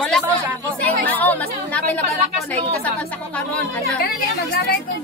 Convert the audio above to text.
Wala ko sa ako. Mao, mas napay na ko na kasapan sa ko karon. Kana maglabay ko.